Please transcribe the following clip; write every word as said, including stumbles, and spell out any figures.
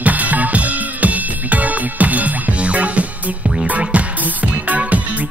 (no speech)